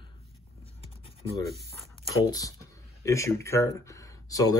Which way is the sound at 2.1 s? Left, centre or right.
Centre.